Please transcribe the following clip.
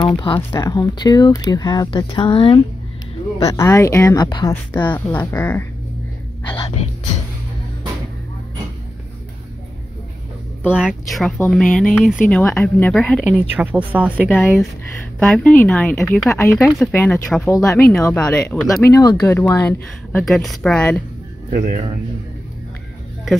Own pasta at home too if you have the time. But I am a pasta lover. I love it. Black truffle mayonnaise. You know what? I've never had any truffle sauce, you guys. $5.99. Are you guys a fan of truffle? Let me know about it. Let me know a good one, a good spread. Here they are. Because